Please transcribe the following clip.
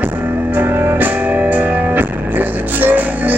Yeah, the chain.